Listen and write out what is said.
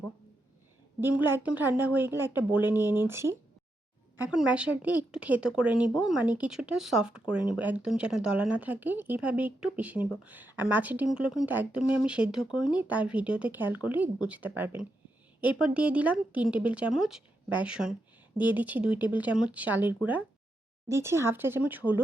ডিমগুলো একদম ঠান্ডা হয়ে গেলে একটা বলে নিয়ে নিচ্ছি। এখন ম্যাশার দিয়ে একটু থেতো করে নিব, মানে কিছুটা সফট করে নিব, একদম যেন দলা না থাকে, এইভাবে একটু পিষে নিব। আর মাছের ডিমগুলো কিন্তু একদমই আমি সেদ্ধ করিনি, তার ভিডিওতে খেয়াল করলেই বুঝতে পারবেন। এরপর দিয়ে দিলাম 3 টেবিল চামচ বেসন, দিয়ে দিচ্ছি 2 টেবিল চামচ চালের গুঁড়া, দিচ্ছি হাফ চা চামচ হলুদ।